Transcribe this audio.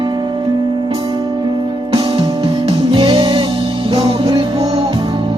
Nie, dobry Bóg.